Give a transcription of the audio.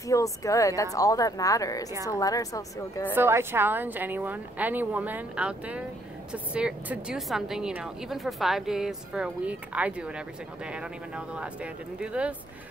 Feels good. That's all that matters, is to let ourselves feel good. So I challenge anyone, any woman out there to do something, you know, even for 5 days, for a week. I do it every single day. I don't even know the last day I didn't do this.